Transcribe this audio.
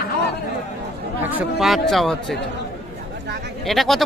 105 চাওয়া হচ্ছে এটা। এটা কত?